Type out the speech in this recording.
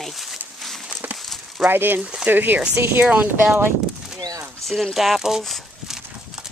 Right in through here. See here on the belly? Yeah. See them dapples?